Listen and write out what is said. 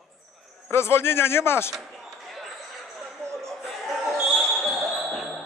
Rozwolnienia nie masz?